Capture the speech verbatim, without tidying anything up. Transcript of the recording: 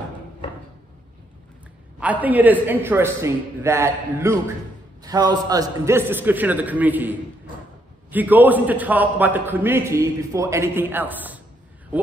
I think it is interesting that Luke tells us in this description of the community, he goes into talk about the community before anything else.